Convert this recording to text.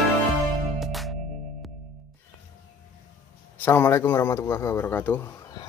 Assalamualaikum warahmatullahi wabarakatuh.